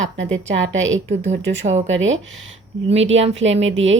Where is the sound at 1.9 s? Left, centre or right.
Right.